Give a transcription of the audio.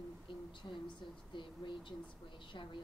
In terms of the regions where Sharia